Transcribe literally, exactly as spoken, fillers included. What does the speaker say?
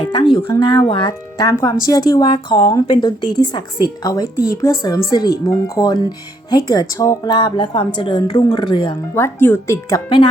ตั้งอยู่ข้างหน้าวัด ตามความเชื่อที่ว่าฆ้องเป็นดนตรีที่ศักดิ์สิทธิ์เอาไว้ตีเพื่อเสริมสิริมงคล ให้เกิดโชคลาภและความเจริญรุ่งเรือง วัดอยู่ติดกับแม่น้ำ